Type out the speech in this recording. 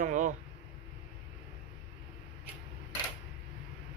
Rồi.